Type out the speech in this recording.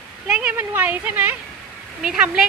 เร่งให้มันไวใช่ไหม มีทำเร่ง